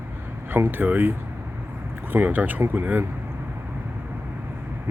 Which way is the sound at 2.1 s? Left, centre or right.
Right.